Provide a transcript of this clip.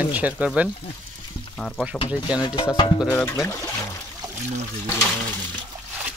Share করবেন, আর পাশাপাশি চ্যানেলটি সাবস্ক্রাইব করে রাখবেন।